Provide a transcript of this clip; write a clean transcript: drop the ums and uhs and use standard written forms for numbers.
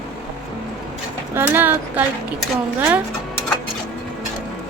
நல்லா கலக்கிக்கோங்க.